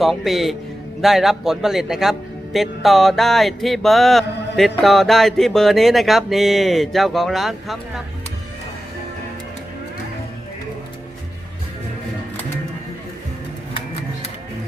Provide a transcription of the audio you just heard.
2 ปีได้รับผลผลิตนะครับ ติดต่อได้ที่เบอร์ ติดต่อได้ที่เบอร์นี้นะครับ นี่เจ้าของร้านทำน้ำ